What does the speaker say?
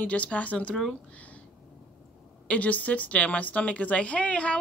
Just passing through, it just sits there. My stomach is like, hey, how